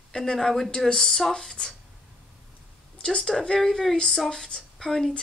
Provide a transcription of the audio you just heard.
And then I would do a soft, just a very, very soft ponytail.